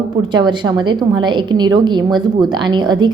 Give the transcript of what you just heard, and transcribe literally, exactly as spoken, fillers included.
पुढच्या वर्षामध्ये तुम्हाला एक निरोगी, मजबूत आणि अधिक.